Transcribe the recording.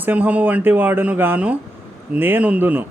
సింహము వంటి వాడును గాను నేనుందును.